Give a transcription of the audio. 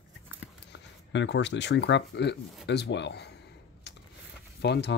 And of course they shrink wrap it as well. Fun time.